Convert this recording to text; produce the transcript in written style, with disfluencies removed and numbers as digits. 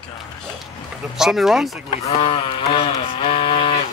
Something wrong?